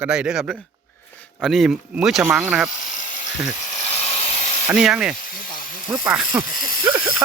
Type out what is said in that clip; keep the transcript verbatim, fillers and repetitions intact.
ก็ได้เด้อครับเด้อ อันนี้มือฉมังนะครับ อันนี้ยังเนี่ย มือปาก มือปราบ